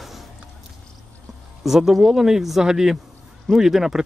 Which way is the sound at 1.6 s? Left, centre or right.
Centre.